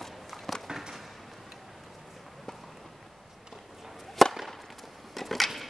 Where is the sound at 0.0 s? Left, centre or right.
Centre.